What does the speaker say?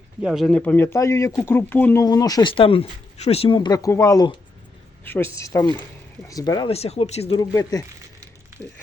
Я вже не пам'ятаю, яку крупу, ну воно щось там, щось йому бракувало. Щось там збиралися хлопці доробити.